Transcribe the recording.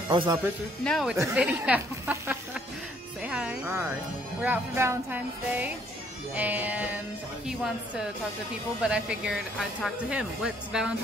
Oh, it's not a picture? No, it's a video. Say hi. Hi. We're out for Valentine's Day, and he wants to talk to people, but I figured I'd talk to him. What's Valentine's